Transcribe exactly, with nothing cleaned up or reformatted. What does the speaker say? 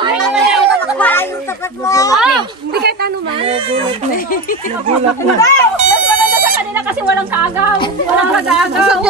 Hindi kahit ano man. Nagulat na. Mas maganda sa kanila kasi walang kaagaw. Walang kagaagaw.